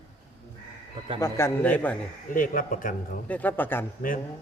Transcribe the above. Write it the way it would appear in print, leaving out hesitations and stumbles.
ประกัน ประกันไหนบ้านี่ เลขรับประกันเขา เลขรับประกัน แม่น